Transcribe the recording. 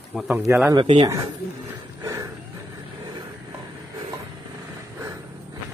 Motong jalan berarti nya.